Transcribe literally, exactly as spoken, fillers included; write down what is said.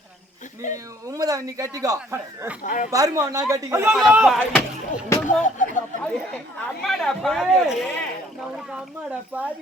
நீ உண்மைதான், நீ கட்டிக்கோ. பருமா நான் கட்டிக்கோ. அம்மாடா பாவி. நான் உனக்கு அம்மாடா பாவி.